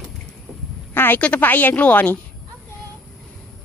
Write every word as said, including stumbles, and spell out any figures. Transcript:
Ha, ikut tempat Ayan keluar ni.